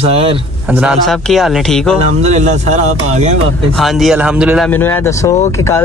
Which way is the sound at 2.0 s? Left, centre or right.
Right.